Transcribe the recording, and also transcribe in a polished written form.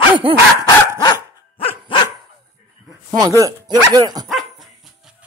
Come on, get it, get it, get it.